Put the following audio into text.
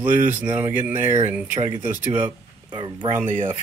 Loose, and then I'm gonna get in there and try to get those two up around the